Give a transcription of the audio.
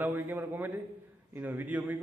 બનાવવું camera comedy એનો video મૂક્યો.